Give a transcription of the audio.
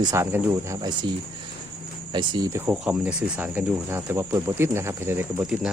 อสารกันอยู่นะครับ IC ไมโครคอมมันยังสื่อสารกันอยู่นะครับ แต่ว่าเปิดบ่ติดนะครับเห็นอะไรก็บ่ติดนะ